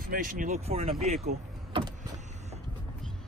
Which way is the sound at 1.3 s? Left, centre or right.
Centre.